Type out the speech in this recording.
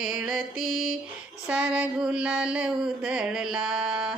खेळती सारा गुलाल उधळला.